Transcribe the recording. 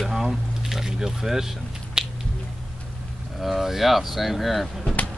At home, let me go fish. And Yeah, same here.